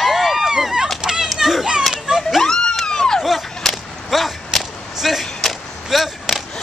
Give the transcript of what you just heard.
No pain, no gain. 4, 5, 6, 7.